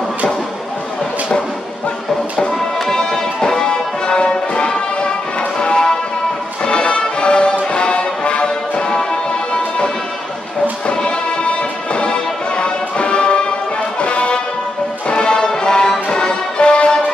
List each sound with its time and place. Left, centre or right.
2.4 s music: left
6.6 s music: left
10.9 s music: left